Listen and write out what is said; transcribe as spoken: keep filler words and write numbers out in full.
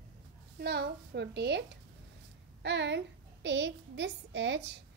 Now rotate and take this edge.